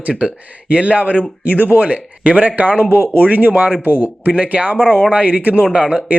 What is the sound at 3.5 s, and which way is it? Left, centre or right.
Speech, right.